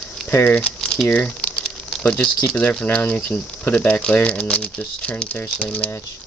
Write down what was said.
Pair here, but just keep it there for now, and you can put it back later, and then just turn it there so they match.